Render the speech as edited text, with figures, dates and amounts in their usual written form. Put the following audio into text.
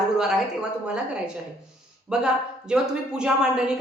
गुरुवार आहे तेव्हा तुम्हाला करायचे आहे. बघा, जेव्हा तुम्ही पूजा मांडणी.